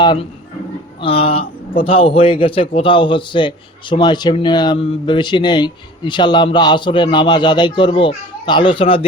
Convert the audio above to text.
কোথাও হয়ে গেছে, কোথাও হচ্ছে, সময় বেশি নেই। ইনশাল্লাহ আমরা আসরের নামাজ আদায় করব। আলোচনা।